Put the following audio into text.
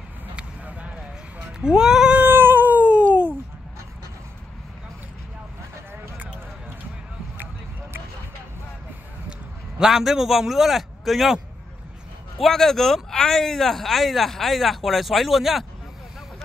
Wow. Làm thêm một vòng nữa này, kinh không? Quá ghê gớm. Ai da, ai da, ai da, quả này xoáy luôn nhá.